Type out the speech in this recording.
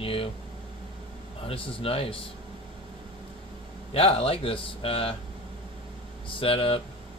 Oh, this is nice. Yeah, I like this setup.